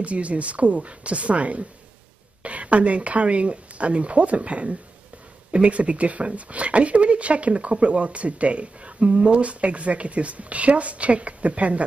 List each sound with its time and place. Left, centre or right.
0.0 s speech: right